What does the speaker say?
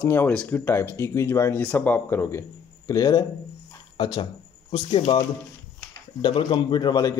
हैं और इसकी टाइप्स, इक्वी ज्वाइंट, ये सब आप करोगे। क्लियर है? अच्छा, उसके बाद डबल कंप्यूटर वाले।